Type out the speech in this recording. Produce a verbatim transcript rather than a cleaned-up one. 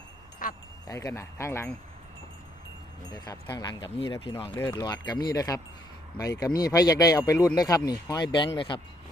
ครับ ไปกันนะทางหลัง นี่นะครับทางหลังกับมีนะพี่น้องเด้อหลอดกับมีนะครับ ใบกับมีใครอยากได้เอาไปรุ่นนะครับ นี่ห้อยแบงค์นะครับ